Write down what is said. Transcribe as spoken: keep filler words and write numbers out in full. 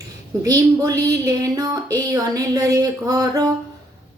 ভীম বলিলেন, এই অনিলের ঘর।